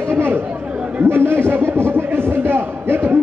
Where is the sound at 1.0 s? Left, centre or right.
Right.